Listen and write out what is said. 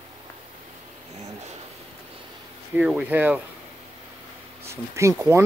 And here we have some Pink